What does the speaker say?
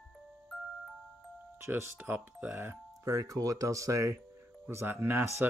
Just up there. Very cool. It does say, what is that, NASA